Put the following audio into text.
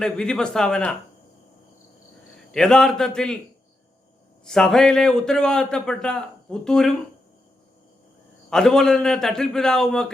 വിധി പ്രസ്താവന യഥാർത്ഥത്തിൽ സഭയിലെ ഉത്തരവാദിത്തപ്പെട്ട പുത്തൂരും അതുപോലെ തന്നെ തട്ടിൽ പിതാവുമൊക്കെ.